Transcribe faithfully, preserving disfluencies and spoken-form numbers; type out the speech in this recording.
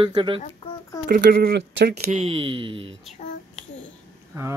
그래, 그래, 그래, 그래, turkey. Turkey.